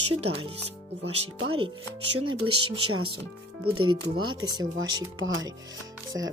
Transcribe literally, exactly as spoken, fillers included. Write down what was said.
Що далі у вашій парі, що найближчим часом буде відбуватися у вашій парі? Це.